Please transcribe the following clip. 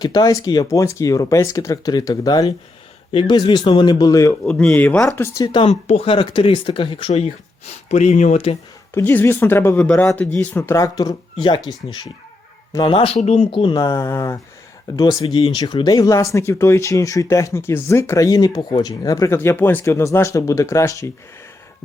Китайські, японські, європейські трактори і так далі. Якби, звісно, вони були однієї вартості, там по характеристиках, якщо їх порівнювати, тоді, звісно, треба вибирати дійсно трактор якісніший. На нашу думку, на досвіді інших людей, власників тої чи іншої техніки з країни походження. Наприклад, японський однозначно буде кращий.